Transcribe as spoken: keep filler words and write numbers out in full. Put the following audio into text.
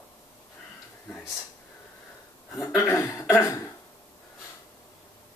Nice.